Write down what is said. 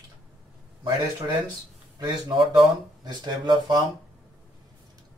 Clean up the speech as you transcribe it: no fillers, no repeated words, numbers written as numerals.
My dear students, please note down this tabular form.